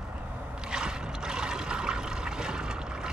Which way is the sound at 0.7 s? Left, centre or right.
Centre.